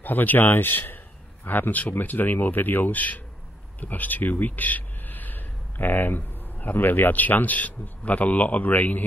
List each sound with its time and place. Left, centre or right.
0.0 s speech: left